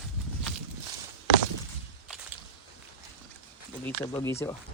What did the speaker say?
બગીચો બગીચો.